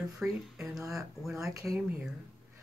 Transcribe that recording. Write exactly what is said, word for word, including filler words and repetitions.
Freet and I, when I came here,